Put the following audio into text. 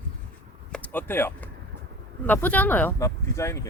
어때요? 나쁘지 않아요. 나 디자인이.